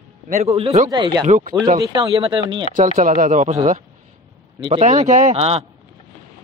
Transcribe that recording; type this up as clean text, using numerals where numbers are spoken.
मेरे को उल्लू समझा है क्या? रुक, उल्लू दिखता हूँ ये मतलब नहीं है। चल चल आजा आजा वापस आजा। पता है ना क्या है? हाँ।